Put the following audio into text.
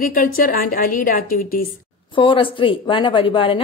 Agriculture and allied activities, forestry വനപരിപാലനം.